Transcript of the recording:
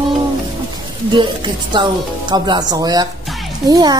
Dia kasih tahu kabel soyak. Iya.